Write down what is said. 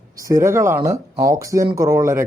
സിരകളാണ് oxygen കുറവുള്ള.